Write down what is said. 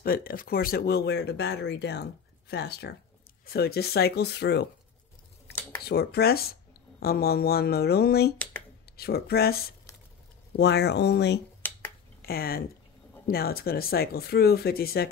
But of course it will wear the battery down faster. So it just cycles through. Short press, I'm on wand mode only. Short press, wire only, and now it's going to cycle through 50 seconds.